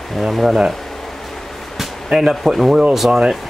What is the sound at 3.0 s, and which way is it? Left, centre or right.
Speech, right.